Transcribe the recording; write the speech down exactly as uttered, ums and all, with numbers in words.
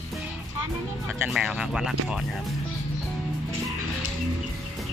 พระจันแมวครับวัดลาดคอนครับ